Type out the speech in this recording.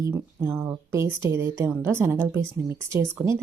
Paste ఏదైతే ఉందో శనగల పేస్ట్ని మిక్స్ చేసుకుని.